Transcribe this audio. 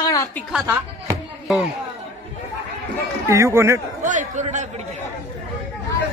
तीखा था। यू कोने। ओए, कोरड़ा पड़ गया।